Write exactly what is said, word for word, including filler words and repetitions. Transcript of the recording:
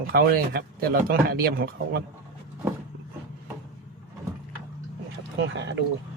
ของเขาเลยครับแต่เราต้องหาเหลี่ยมของเขาก่อน นะครับต้องหาดู